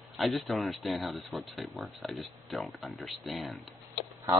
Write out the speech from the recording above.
I just don't understand how this website works. I just don't understand. How